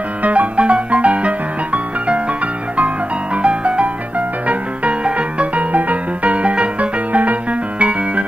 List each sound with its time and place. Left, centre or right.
0.2 s music: right
3.4 s music: right